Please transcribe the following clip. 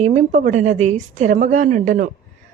నియమింపబడినది స్థిరముగా నుండును.